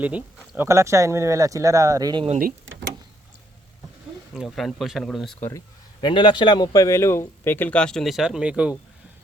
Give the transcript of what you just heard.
ఇది 1,08,000 చిల్లర రీడింగ్ ఉంది. ఫ్రంట్ పొజిషన్ కూడా చూసుకోర్రి. 2,30,000 వెహికల్ కాస్ట్ ఉంది సార్ మీకు.